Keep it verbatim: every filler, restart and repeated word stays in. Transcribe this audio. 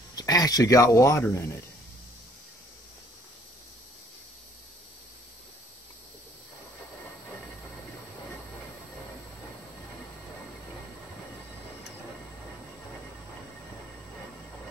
It's actually got water in it.